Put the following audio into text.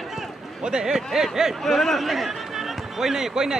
वो दे, head head head, कोई नहीं, कोई नहीं।